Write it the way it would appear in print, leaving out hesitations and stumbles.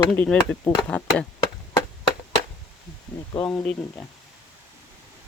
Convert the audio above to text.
มดินไว้ไปปลูกผักจ้ะ นี่กองดินจ้ะ